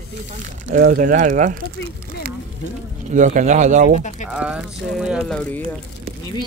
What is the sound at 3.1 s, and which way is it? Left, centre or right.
Speech, right.